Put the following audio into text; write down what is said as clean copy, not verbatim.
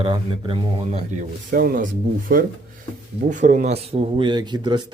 Непрямого нагріву. Це у нас буфер. Буфер у нас слугує як гідростатичний.